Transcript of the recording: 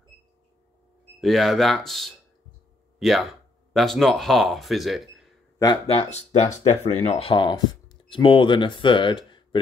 Yeah, that's not half, is it? That's definitely not half. It's more than a third, but